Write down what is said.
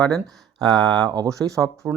পারেন। অবশ্যই সফট।